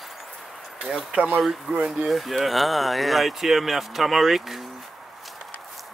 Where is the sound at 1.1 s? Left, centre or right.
Right.